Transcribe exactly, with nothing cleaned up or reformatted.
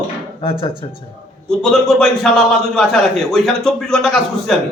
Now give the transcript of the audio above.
আচ্ছা আচ্ছা আচ্ছা। উদ্বোধন করবো ইনশাআল্লাহ, আল্লাহ যদি বাঁচা রাখে। ওইখানে চব্বিশ ঘন্টা কাজ করছি আমি।